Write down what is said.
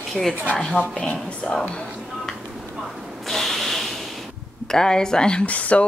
Period's not helping, so. Guys, I am so